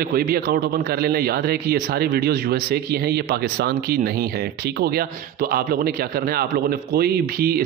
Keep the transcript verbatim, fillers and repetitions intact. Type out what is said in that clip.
कोई भी account open कर लेना। याद रहे कि ये सारी videos U S A की हैं, ये पाकिस्तान की नहीं है। ठीक हो गया। तो आप लोगों ने क्या करना है, आप लोगों ने कोई भी।